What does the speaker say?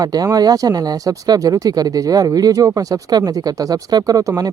માટે અમારી આ ચેનલને સબસ્ક્રાઈબ જરૂરથી કરી દેજો યાર. વિડીયો જોવો પણ સબસ્ક્રાઈબ નથી કરતા, સબસ્ક્રાઈબ કરો તો મને.